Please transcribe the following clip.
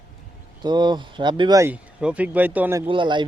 তো রাব্বি ভাই, রফিক ভাই তো অনেকগুলা লাইভ।